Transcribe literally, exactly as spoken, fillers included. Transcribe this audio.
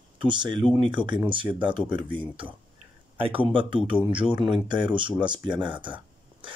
Tu sei l'unico che non si è dato per vinto. Hai combattuto un giorno intero sulla spianata.